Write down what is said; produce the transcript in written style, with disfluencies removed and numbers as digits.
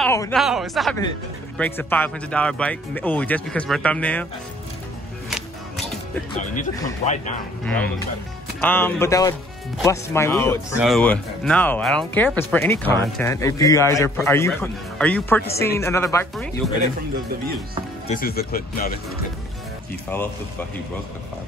No, stop it. Breaks a $500 bike. Oh, just because we're a thumbnail. No, you need to come right down. That would look better. But that would bust my wheels. No, it would. No, I don't care if it's for any content. If you guys are you purchasing another bike for me? You'll get it from the views. This is the clip. No, this is the clip. He fell off the bike. He broke the